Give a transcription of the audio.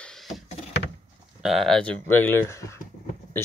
As a regular, it